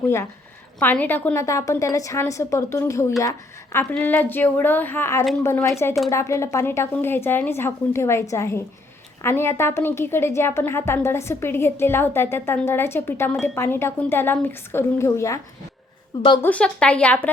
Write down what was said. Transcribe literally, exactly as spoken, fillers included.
टाकूया. पाणी टाकून आता आपण त्याला छान असं परतून घेऊया. आपल्याला जेवढं हा आरण बनवायचा आहे तेवढं आपल्याला पाणी टाकून घ्यायचं आहे आणि झाकून ठेवायचं आहे. आणि आता आपण एकीकडे जे आपण हा तांदळाचं पीठ घेतलेला होता त्या तांदळाच्या पिठामध्ये पाणी टाकून त्याला मिक्स करून घेऊया. बघू शकता या.